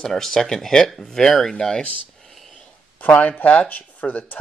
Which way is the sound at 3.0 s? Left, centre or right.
Left.